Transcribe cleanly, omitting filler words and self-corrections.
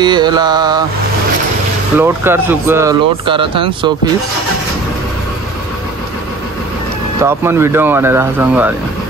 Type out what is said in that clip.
एला लोड करत हन 100 पीस। तो आप मन वीडियो में बने रहा संगवारी।